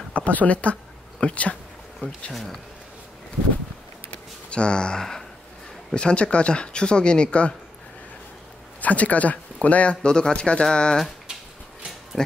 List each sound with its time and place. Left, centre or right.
0.1 s speech: left
2.3 s speech: centre
4.1 s a sound: left
5.9 s speech: left
8.8 s speech: left
10.0 s speech: centre